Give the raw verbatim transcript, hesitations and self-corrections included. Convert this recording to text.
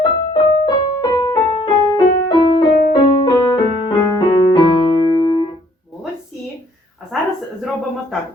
Молодці. А зараз зробимо так.